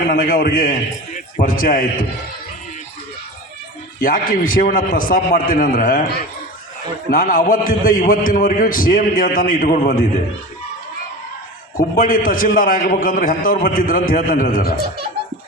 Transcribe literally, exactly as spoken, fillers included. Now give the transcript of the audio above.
ನನಗೆ ಅವ್ರಿಗೆ ಪರಿಚಯ ಆಯಿತು. ಯಾಕೆ ಈ ವಿಷಯವನ್ನು ಪ್ರಸ್ತಾಪ ಮಾಡ್ತೇನೆ ಅಂದ್ರೆ, ನಾನು ಅವತ್ತಿದ್ದ ಇವತ್ತಿನವರೆಗೂ ಸೇಮ್ ಗೆಳೆತನ ಇಟ್ಕೊಂಡು ಬಂದಿದ್ದೆ. ಹುಬ್ಬಳ್ಳಿ ತಹಸೀಲ್ದಾರ್ ಆಗ್ಬೇಕಂದ್ರೆ ಎಂಥವ್ರು ಬರ್ತಿದ್ರು ಅಂತ ಹೇಳ್ತಾನೆ ರೀ ಜರ.